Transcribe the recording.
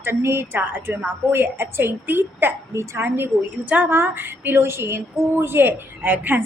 တနေ့တာအတွင်းမှာကိုယ့်ရဲ့အချိန်သီးသန့် me time လေးကိုယူကြပါ။ပြီးလို့ရှိရင်ကိုယ့်ရဲ့ခံ